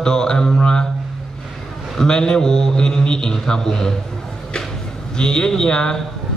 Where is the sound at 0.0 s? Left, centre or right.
Centre.